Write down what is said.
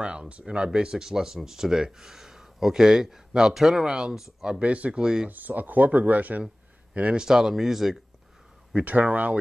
In our basics lessons today. Okay, now turnarounds are basically a chord progression in any style of music. We turn around, we